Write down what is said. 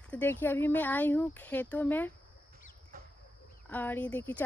तो देखिए अभी मैं आई हूँ खेतों में और ये देखिए।